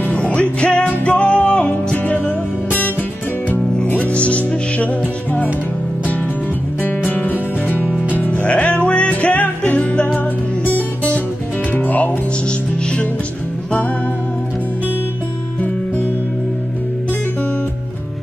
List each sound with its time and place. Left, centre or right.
0.1 s music: left
2.0 s music: left
7.1 s music: left
7.9 s music: right
8.2 s music: left